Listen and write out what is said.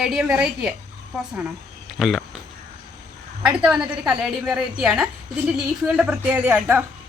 Caladium variety പോസാണോ? അല്ല. അടുത്ത വന്നിട്ടൊരു caladium വെറൈറ്റിയാണ്. ഇതിന്റെ ലീഫുകളുടെ പ്രത്യേകതയാട്ടോ.